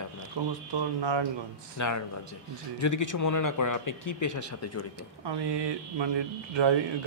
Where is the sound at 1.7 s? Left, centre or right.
Left.